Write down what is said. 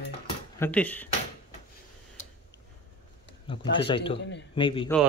Like this. Na kunchu zaito. Maybe. Oh,